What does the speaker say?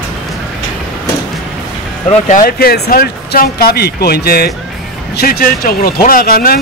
이렇게 RPM 설정 값이 있고 이제 실질적으로 돌아가는